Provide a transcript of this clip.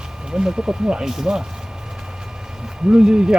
맨날 똑같은 건 아니지만, 물론 이제 이게.